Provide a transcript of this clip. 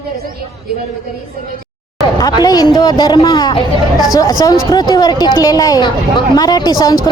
आपला हिंदू धर्म हा संस्कृतीवर टिकलेला आहे. मराठी संस्कृती.